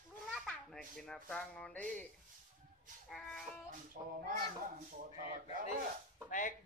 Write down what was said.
Binatang. Naik binatang naon deui? Naik Angko mana? Angko Naik. Naik.